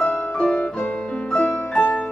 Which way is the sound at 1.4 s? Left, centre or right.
Left.